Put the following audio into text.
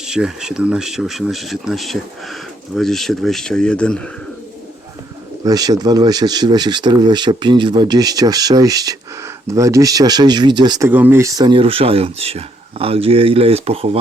17, 18, 19, 20, 21, 22, 23, 24, 25, 26. 26 widzę z tego miejsca, nie ruszając się. A gdzie ile jest pochowane?